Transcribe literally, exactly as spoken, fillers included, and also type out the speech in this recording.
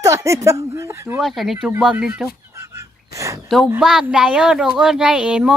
Dito. Tuwa sa ni tubag dito. Tubag dayon og unsay imo.